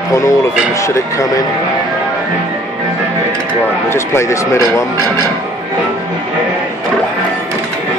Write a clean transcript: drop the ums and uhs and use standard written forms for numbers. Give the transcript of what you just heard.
On all of them, should it come in? Right, we'll just play this middle one.